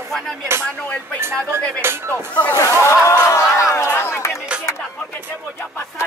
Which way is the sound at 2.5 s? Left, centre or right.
Left.